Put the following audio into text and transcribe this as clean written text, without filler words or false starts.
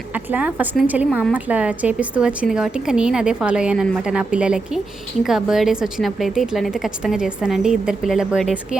అట్లా ఫస్ట్ నుంచి వెళ్ళి మా అమ్మ అట్లా చేపిస్తూ వచ్చింది కాబట్టి ఇంకా నేను అదే ఫాలో అయ్యాను అనమాట నా పిల్లలకి. ఇంకా బర్త్డేస్ వచ్చినప్పుడు అయితే ఇట్లనైతే ఖచ్చితంగా చేస్తానండి ఇద్దరు పిల్లల బర్త్డేస్కి.